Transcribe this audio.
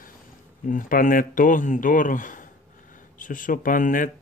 Панетто, Доро. Що, панетто?